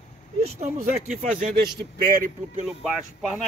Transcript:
Estamos aqui fazendo este périplo pelo Baixo Parnaíba.